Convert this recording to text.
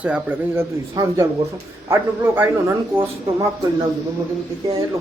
આપણે કઈ હતું સાંજ ચાલુ કરશું. આજનો બ્લોગ આઈનો નનકો હશે તો માફ કરી નાખજો, બરોબર? કેમ કે ક્યાં એટલો.